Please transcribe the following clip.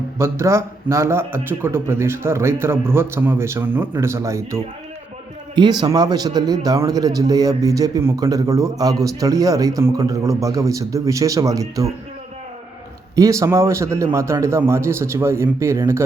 ಭದ್ರಾ ನಾಲಾ ಅಚ್ಚುಕಟ್ಟು ಪ್ರದೇಶದ ರೈತರ ಬೃಹತ್ ಸಮಾವೇಶವನ್ನು ನಡೆಸಲಾಯಿತು. ಈ ಸಮಾವೇಶದಲ್ಲಿ ದಾವಣಗೆರೆ ಜಿಲ್ಲೆಯ ಬಿಜೆಪಿ ಮುಖಂಡರುಗಳು ಹಾಗೂ ಸ್ಥಳೀಯ ರೈತ ಮುಖಂಡರುಗಳು ಭಾಗವಹಿಸಿದ್ದು ವಿಶೇಷವಾಗಿತ್ತು. ಈ ಸಮಾವೇಶದಲ್ಲಿ ಮಾತನಾಡಿದ ಮಾಜಿ ಸಚಿವ ಎಂಪಿ ರೇಣುಕಾ.